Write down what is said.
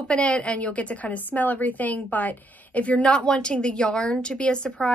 Open it and you'll get to kind of smell everything, but if you're not wanting the yarn to be a surprise,